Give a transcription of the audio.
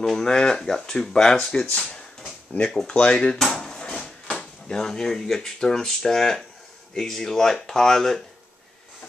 On that, got two baskets, nickel plated. Down here you got your thermostat, EasyLight Pilot.